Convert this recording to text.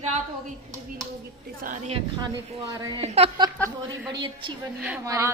रात हो गई फिर भी लोग इतने सारे हैं, खाने को आ रहे हैं। झोरी बड़ी अच्छी बनी है हमारे।